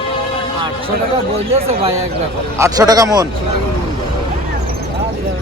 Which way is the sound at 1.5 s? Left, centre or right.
Centre.